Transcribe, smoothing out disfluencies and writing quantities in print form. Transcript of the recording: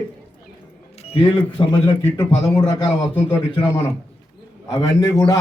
స్టీల్కి సంబంధించిన కిట్టు 13 రకాల వస్తువులతో ఇచ్చినాం మనం. అవన్నీ కూడా.